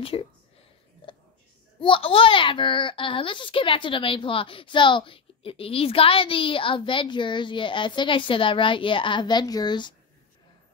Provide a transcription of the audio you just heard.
Whatever. Let's just get back to the main plot. So, he's got the Avengers. Yeah, I think I said that right. Yeah, Avengers.